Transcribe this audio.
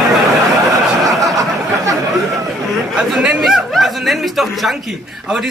Also nenn mich doch Junkie. Aber